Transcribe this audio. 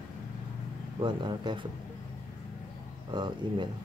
One archived email.